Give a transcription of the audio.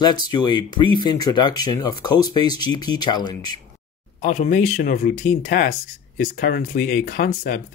Let's do a brief introduction of CoSpace GP Challenge. Automation of routine tasks is currently a concept